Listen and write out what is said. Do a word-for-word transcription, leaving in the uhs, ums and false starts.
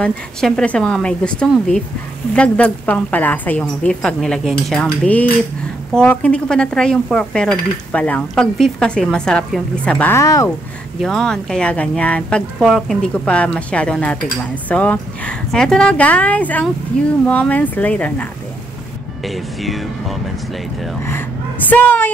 Siyempre sa mga may gustong beef, dagdag pang palasa yung beef pag nilagyan siya ng beef. Pork, hindi ko pa na-try yung pork pero beef pa lang. Pag beef kasi masarap yung isabaw. Yon, kaya ganyan. Pag pork, hindi ko pa masyadong natikman. So, eto na guys, ang few moments later natin. A few moments later. So,